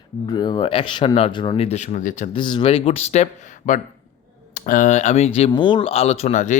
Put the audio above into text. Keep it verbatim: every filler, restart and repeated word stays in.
Action নেওয়ার জন্য নির্দেশনা দিচ্ছেন। This is very good step, but আমি যে মূল আলোচনা যে।